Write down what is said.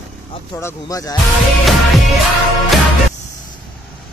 अब थोड़ा घूमा जाए।